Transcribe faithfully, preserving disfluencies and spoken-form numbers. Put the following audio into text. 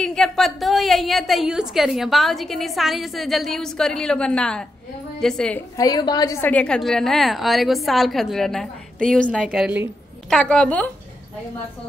इनके पतो यही है तो यूज करिए। बाबूजी के निशानी जैसे जल्दी यूज करी ली लोगन ना, जैसे हयो बाबूजी सड़िया खरीद लेना है और एगो साल खरीद लेना है तो यूज नहीं कर ली। का कहबू?